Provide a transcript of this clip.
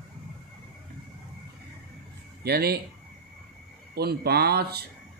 यानी उन 5।